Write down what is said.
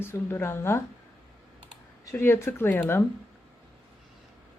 Resul Duran'la. Şuraya tıklayalım.